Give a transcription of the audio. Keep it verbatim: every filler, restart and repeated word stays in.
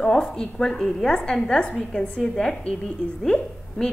Of equal areas, and thus we can say that A D is the median.